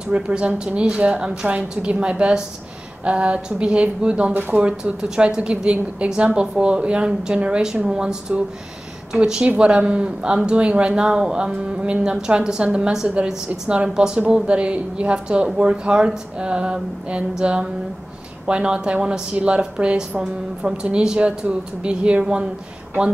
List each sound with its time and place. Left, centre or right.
0.1 s a woman's voice: right
4.3 s speech: right
4.6 s a woman's voice: right
13.9 s a woman's voice: centre